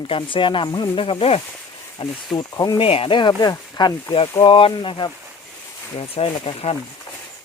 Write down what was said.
การแช่น้ำหึมนะครับเด้อ อันนี้สูตรของแม่เด้อครับเด้อคั่นเกลือก้อนนะครับ เกลือใส่แล้วก็คั่น